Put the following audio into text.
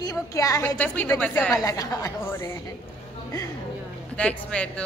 वो क्या है जिसकी वजह से हम अलग हो रहे हैं। That's where the